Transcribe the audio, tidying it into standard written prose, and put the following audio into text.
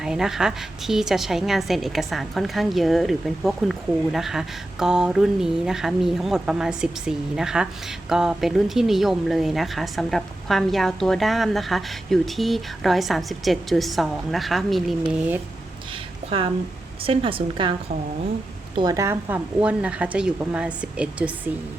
นะคะที่จะใช้งานเซ็นเอกสารค่อนข้างเยอะ หรือเป็นพวกคุณครูนะคะ ก็รุ่นนี้นะคะมีทั้งหมดประมาณ 10 สีนะคะ ก็เป็นรุ่นที่นิยมเลยนะคะสำหรับความยาวตัวด้ามนะคะ อยู่ที่ 137.2 นะคะมิลลิเมตร ความเส้นผ่าศูนย์กลางของตัวด้ามความอ้วนนะคะ จะอยู่ประมาณ 11.4